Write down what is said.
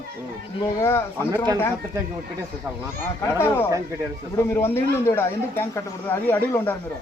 ఇంకొక సంవత్సరం ట్యాంక్ పెద్ద ట్యాంక్ ఒకటి పెట్టేస్తే చాలు. కడతారు. ట్యాంక్ పెట్టేస్తే. ఇప్పుడు మీరు 100 ఇళ్ళు ఉంది ఈడ, ఎందుకు ట్యాంక్ కట్టకూడదు? అది అడవిలో ఉండారు మీరు.